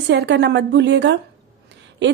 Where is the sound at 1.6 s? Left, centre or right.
Right.